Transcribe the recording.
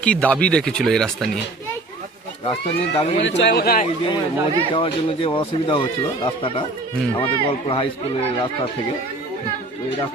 কি দাবি রেখেছিল এই রাস্তা নিয়ে? রাস্তা নিয়ে দাবি রেখেছিল বলতে এই যে মসজিদ যাওয়ার জন্য যে অসুবিধা হচ্ছিল রাস্তাটা আমাদের বোয়ালপুর হাই স্কুলের রাস্তা থেকে, তো এই রাস্তা।